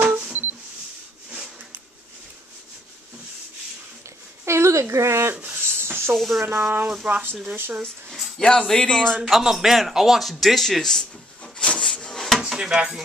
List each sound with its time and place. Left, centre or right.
0.0 s camera: right
0.3 s camera: right
4.5 s speech: right
5.3 s a sound: right
6.1 s speech: centre
6.6 s a sound: right
8.4 s speech: centre
9.3 s a man's voice: centre
12.4 s speech: centre